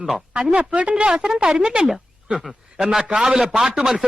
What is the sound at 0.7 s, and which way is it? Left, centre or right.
Speech, right.